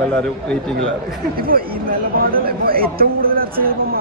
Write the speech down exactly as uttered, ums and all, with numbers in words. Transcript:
എല്ലാവരും വെയിറ്റിംഗിലാണ്. ഇപ്പോൾ ഈ നിലപാട് ഇപ്പോൾ ഏറ്റവും കൂടുതൽ അർച്ചന ഇപ്പം.